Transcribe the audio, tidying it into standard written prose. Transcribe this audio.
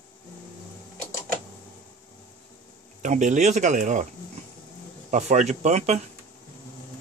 Então, beleza, galera, ó. Pra Ford Pampa.